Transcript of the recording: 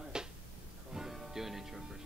Do an intro first.